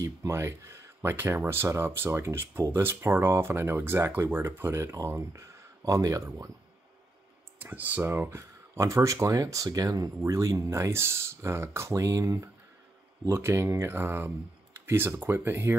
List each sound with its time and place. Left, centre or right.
0.0 s speech: right
7.5 s speech: right